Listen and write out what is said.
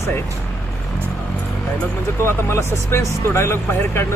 आहे डायलॉग म्हणजे तो आता मला सस्पेन्स, तो डायलॉग बाहेर काढणं.